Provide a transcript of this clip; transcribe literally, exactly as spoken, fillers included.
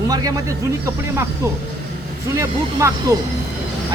उमरग्यामध्ये जुनी कपडे मागतो, जुने बूट मागतो.